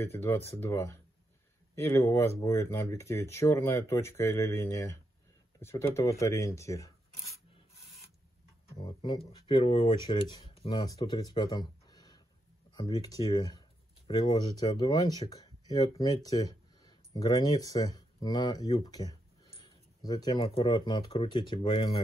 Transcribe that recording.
22. Или у вас будет на объективе черная точка или линия. То есть вот это вот ориентир. Вот. Ну, в первую очередь на 135-м объективе приложите одуванчик и отметьте границы на юбке. Затем аккуратно открутите байонет.